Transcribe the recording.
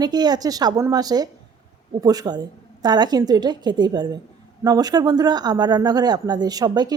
অনেকেই আছে শ্রাবণ মাসে উপোস করে, তারা কিন্তু এটা খেতেই পারবে। নমস্কার বন্ধুরা, আমার রান্নাঘরে আপনাদের সবাইকে।